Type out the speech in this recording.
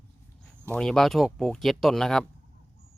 หมองนี้บ่าวโชคปลูก7ต้นนะครับ